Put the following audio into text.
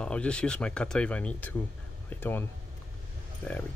I'll just use my cutter if I need to later on. There we